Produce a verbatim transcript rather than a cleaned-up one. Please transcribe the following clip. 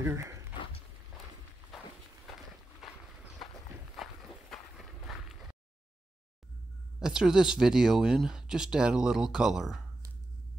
Here. I threw this video in just to add a little color.